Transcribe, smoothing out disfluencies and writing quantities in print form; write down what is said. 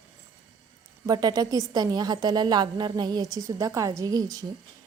बटाटा किसताना हाताला लागणार नाही याचीसुद्धा काळजी घ्यायची.